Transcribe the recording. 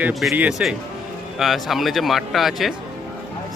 বেরিয়ে এসে সামনে যে মাঠটা আছে।